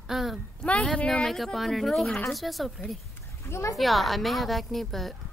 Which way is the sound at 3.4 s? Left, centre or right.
Left.